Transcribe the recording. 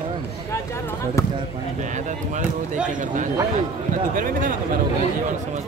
4:30, 5। मैं तो तुम्हारे बहुत देख के करता है। दोपहर में भी था ना तुम्हारा वो जीवन समझ।